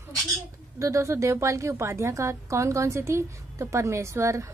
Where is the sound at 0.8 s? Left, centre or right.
Right.